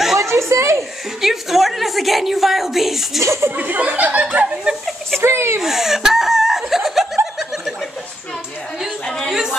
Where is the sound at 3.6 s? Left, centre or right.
Right.